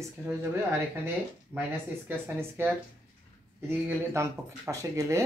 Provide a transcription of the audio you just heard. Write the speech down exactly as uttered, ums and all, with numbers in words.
Square হয়ে যাবে। আর এখানে minus square sine square এদিকে গেলে, ডান পক্ষের পাশে গেলে।